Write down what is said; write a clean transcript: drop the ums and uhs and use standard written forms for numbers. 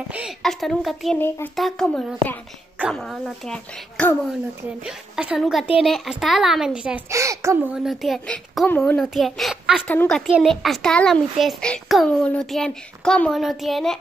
Hasta nunca tiene, hasta como no tiene, como no tiene, como no tiene, hasta nunca tiene, hasta la amanecer, como no tiene, como no tiene, hasta nunca tiene, hasta la mitad, como no tiene, como no tiene.